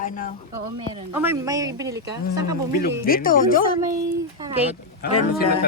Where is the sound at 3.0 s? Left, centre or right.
Left.